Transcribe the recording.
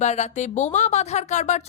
রাতে বোমা বাঁধার কারবার।